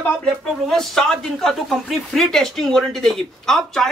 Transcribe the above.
आप लैपटॉप लोगे 7 दिन का तो company free testing warranty देगी। आप चाहे।